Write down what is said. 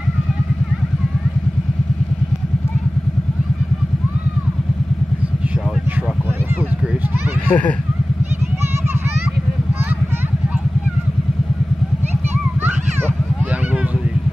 Charlotte truck one of those gravestones. Oh, down goes the